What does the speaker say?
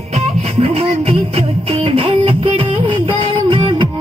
घुमांदी चोटी मैं लकड़ी गाल में।